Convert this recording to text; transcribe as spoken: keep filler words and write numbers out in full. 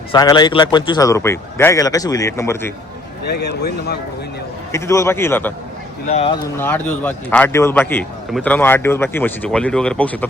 सांगायला एक लाख पंचवीस हजार रुपये. द्या गेला कशी होईल एक नंबरची? होईन ना, माग होईन. किती दिवस बाकी येईल आता? तिला अजून आठ दिवस बाकी. आठ दिवस बाकी. तर मित्रांनो, आठ दिवस बाकी. म्हशीची क्वालिटी वगैरे पाहू शकता.